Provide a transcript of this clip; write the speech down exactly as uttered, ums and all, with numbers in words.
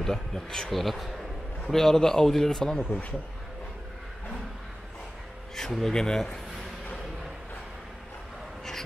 Burada yaklaşık olarak. Buraya arada Audi'leri falan da koymuşlar. Şurada gene.